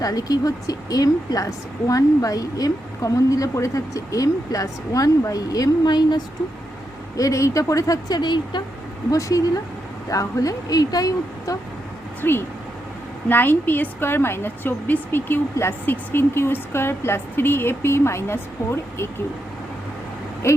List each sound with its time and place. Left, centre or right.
0.0 s a woman's voice: left
7.2 s a woman's voice: left
9.0 s a woman's voice: left
12.2 s a woman's voice: left
20.4 s speech: left